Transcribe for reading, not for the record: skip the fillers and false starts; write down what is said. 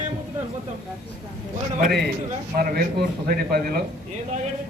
మరి మన వేల్పూర్ సొసైటీ పరిధిలో.